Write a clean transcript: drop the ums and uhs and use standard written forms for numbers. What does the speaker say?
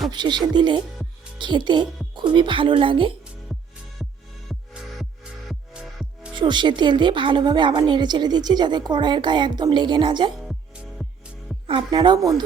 সবশেষে দিলে খেতে খুবই ভালো লাগে। সর্ষের তেল দিয়ে ভালোভাবে আবার নেড়ে চেড়ে দিচ্ছি যাতে কড়াইয়ের গায়ে একদম লেগে না যায়। আপনারাও বন্ধু।